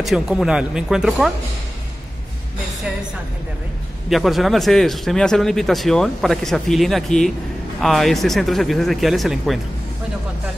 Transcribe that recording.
Acción Comunal. ¿Me encuentro con Mercedes Ángel de Rey. De acuerdo, señora Mercedes, usted me va a hacer una invitación para que se afilien aquí a este Centro de Servicios Exequiales El Encuentro. Bueno, contar.